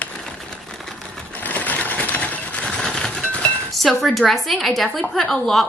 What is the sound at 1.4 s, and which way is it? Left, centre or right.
Sewing machine, centre.